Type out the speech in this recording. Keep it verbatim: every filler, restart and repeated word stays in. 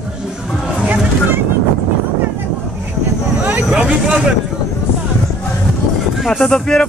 A to dopiero.